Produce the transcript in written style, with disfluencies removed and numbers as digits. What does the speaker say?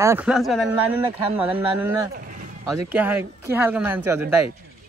Class भन्दा पनि मान्नुहुन्न, खाम भन्दा पनि मान्नुहुन्न। हजुर के खालको मान्छे हजुर दाइ?